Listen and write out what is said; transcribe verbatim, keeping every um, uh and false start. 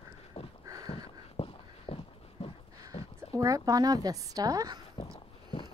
We're at Bonavista.